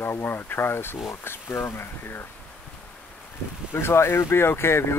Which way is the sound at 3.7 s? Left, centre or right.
Left.